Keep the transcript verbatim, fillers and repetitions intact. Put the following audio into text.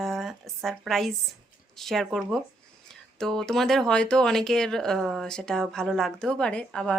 Surprise share করব। তো তোমাদের হয়তো অনেকের সেটা ভালো লাগতেও পারে, আবার।